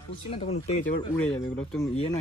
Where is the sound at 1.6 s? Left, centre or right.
Centre.